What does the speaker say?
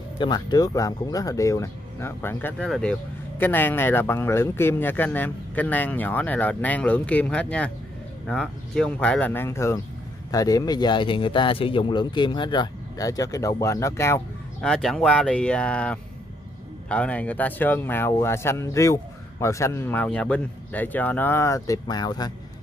Cái mặt trước làm cũng rất là đều nè, đó, khoảng cách rất là đều. Cái nang này là bằng lưỡng kim nha các anh em, cái nang nhỏ này là nang lưỡng kim hết nha. Đó, chứ không phải là nang thường. Thời điểm bây giờ thì người ta sử dụng lưỡng kim hết rồi để cho cái độ bền nó cao. Chẳng qua thì thợ này người ta sơn màu xanh riêu, màu xanh màu nhà binh để cho nó tiệp màu thôi.